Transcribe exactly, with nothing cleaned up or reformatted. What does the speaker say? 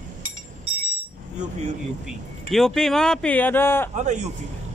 U P U P. U P mapi ada. Ada U P.